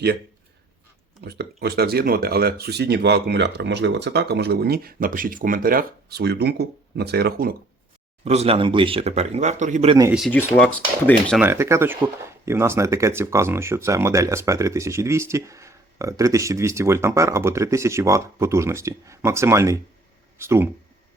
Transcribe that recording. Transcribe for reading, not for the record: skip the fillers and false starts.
Є. Ось так з'єднувати, але сусідні два акумулятори. Можливо, це так, а можливо, ні. Напишіть в коментарях свою думку на цей рахунок. Розглянемо ближче тепер інвертор гібридний ACG Solax. Подивимося на етикеточку. І в нас на етикетці вказано, що це модель SP3200, 3200 вольт ампер або 3000 Вт потужності. Максимальний струм.